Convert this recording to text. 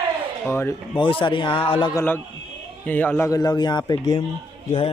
और बहुत सारे यहाँ अलग अलग यहाँ पे गेम जो है।